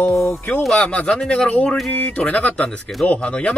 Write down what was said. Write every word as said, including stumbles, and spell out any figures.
今日はまあ残念ながらオール入り取れなかったんですけど、あの山